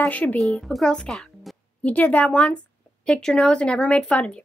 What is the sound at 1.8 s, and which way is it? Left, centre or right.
Speech, centre.